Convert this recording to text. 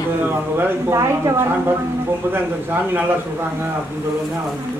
அங்கே வேலைக்கு போகும்போது சாமி பார்த்துட்டு போகும்போது அங்கே சாமி நல்லா சொல்கிறாங்க அப்படின்னு சொல்லுவாங்க. வந்துட்டு.